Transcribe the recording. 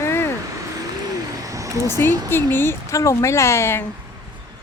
ดูซิกิ่งนี้ถ้าลมไม่แรง